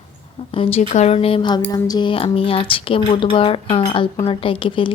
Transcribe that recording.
যে কারণে ভাবলাম যে আমি আজকে বুধবার আলপনাটা এঁকে ফেলি।